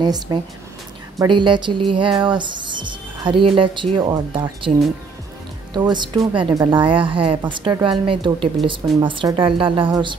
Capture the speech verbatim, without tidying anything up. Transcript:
इसमें बड़ी इलायची ली है और हरी इलायची और दालचीनी। तो स्टू मैंने बनाया है मस्टर्ड ऑयल में, दो table spoon mustard oil डाला है और।